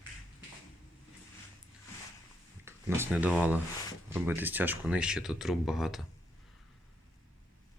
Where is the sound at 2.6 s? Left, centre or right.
Centre.